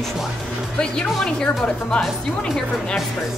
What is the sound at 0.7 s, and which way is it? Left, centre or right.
Speech, centre.